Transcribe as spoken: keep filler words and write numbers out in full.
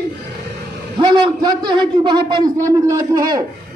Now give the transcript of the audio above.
ये लोग चाहते हैं कि वहां पर इस्लामिक राज्य हो।